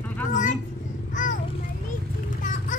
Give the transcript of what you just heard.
ใช่ครับหนู